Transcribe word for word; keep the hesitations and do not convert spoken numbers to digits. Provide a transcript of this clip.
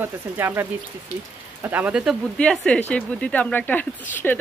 করতেছেন যে আমরা বীজ দিছি, আমাদের তো বুদ্ধি আছে, সেই বুদ্ধিতে আমরা একটা শেড।